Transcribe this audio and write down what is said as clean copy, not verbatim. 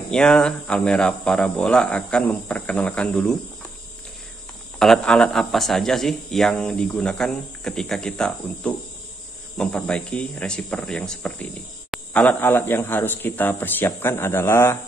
Almera Parabola akan memperkenalkan dulu alat-alat apa saja sih yang digunakan ketika kita untuk memperbaiki receiver yang seperti ini. Alat-alat yang harus kita persiapkan adalah